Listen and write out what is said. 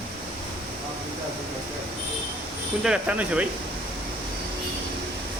কোন জায়গায় টান হয়েছে ভাই?